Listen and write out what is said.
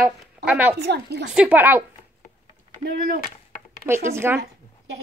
Out. I'm out. He's gone. He's gone. Stikbot out. No, no, no. Wait, is he gone? Yeah.